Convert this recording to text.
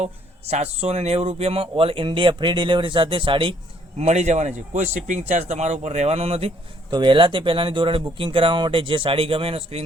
790 રૂપિયામાં all India free delivery સાથે સાડી મળી જવાની છે. કોઈ શિપિંગ ચાર્જ તમારા ઉપર રહેવાનો નથી. તો વહેલા તે પહેલાંની ધોરણે બુકિંગ કરાવવા માટે જે સાડી ગમે એનો સ્ક્રીન.